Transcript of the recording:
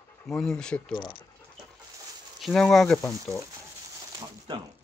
モーニングセットはきなこ揚げパンと。あ、行ったの？